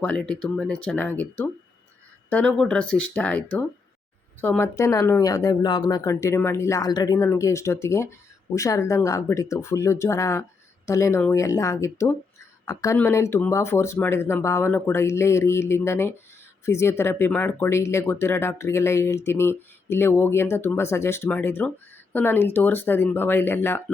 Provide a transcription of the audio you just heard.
Quality ತುಂಬಾ ಚೆನ್ನಾಗಿತ್ತು. ತನಗೂ ಡ್ರೆಸ್ ಇಷ್ಟ ಆಯಿತು. ಸೊ ಮತ್ತೆ ನಾನು ಯಾವುದೇ ವ್ಲಾಗ್ನ ಕಂಟಿನ್ಯೂ ಮಾಡಲಿಲ್ಲ. ಆಲ್ರೆಡಿ ನನಗೆ ಇಷ್ಟೊತ್ತಿಗೆ ಹುಷಾರಿಲ್ದಂಗೆ ಆಗಿಬಿಟ್ಟಿತ್ತು. ಫುಲ್ಲು ಜ್ವರ, ತಲೆನೋವು ಎಲ್ಲ ಆಗಿತ್ತು. ಅಕ್ಕನ ಮನೇಲಿ ತುಂಬ ಫೋರ್ಸ್ ಮಾಡಿದ್ರು. ನಮ್ಮ ಭಾವನೂ ಕೂಡ ಇಲ್ಲೇ ಇರಿ, ಇಲ್ಲಿಂದನೇ ಫಿಸಿಯೋಥೆರಪಿ ಮಾಡ್ಕೊಳ್ಳಿ, ಇಲ್ಲೇ ಗೊತ್ತಿರೋ ಡಾಕ್ಟ್ರಿಗೆಲ್ಲ ಹೇಳ್ತೀನಿ, ಇಲ್ಲೇ ಹೋಗಿ ಅಂತ ತುಂಬ ಸಜೆಸ್ಟ್ ಮಾಡಿದರು. ಸೊ ನಾನು ಇಲ್ಲಿ ತೋರಿಸ್ತಾ ಇದ್ದೀನಿ ಬಾವ ಇಲ್ಲೆಲ್ಲ.